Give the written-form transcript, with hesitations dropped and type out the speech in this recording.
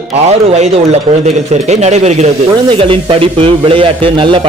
6 வயது உள்ள குழந்தைகள் சேர்க்கை நடைபெறுகிறது. குழந்தைகளின் படிப்பு, விளையாட்டு, நல்ல.